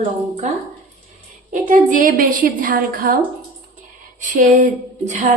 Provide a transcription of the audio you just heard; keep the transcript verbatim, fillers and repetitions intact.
লঙ্কা। এটা যে বেশি ঝাল খাও সে ঝাল।